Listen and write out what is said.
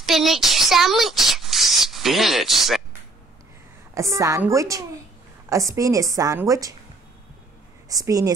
Spinach sandwich. Spinach. A sandwich. A spinach sandwich. Spinach.